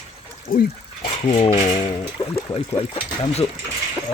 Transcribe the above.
어이쿠, 아이쿠, 아이쿠, 아이쿠. 잠수.